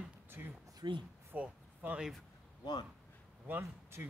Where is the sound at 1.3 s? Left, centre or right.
Right.